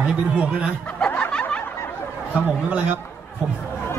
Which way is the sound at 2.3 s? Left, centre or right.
Centre.